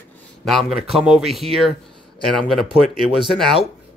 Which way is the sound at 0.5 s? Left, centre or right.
Centre.